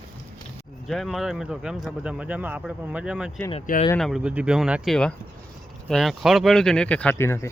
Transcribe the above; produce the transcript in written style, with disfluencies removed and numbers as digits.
જય માતા મિત્રો, કેમ છો બધા? મજામાં? આપણે પણ મજામાં જ છીએ ને. અત્યારે છે ને આપણે બધી ભેહું નાખી એવા તો અહીંયા ખડ પડ્યું છે ને, એકે ખાતી નથી.